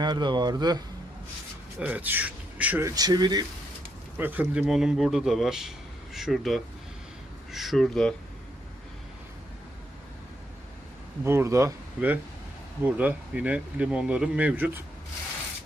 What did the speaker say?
Nerede vardı? Evet, şöyle çevireyim. Bakın limonum burada da var. Şurada, şurada, burada ve burada yine limonlarım mevcut.